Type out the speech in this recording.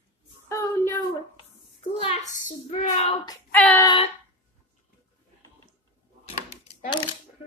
Oh no, glass broke. That was.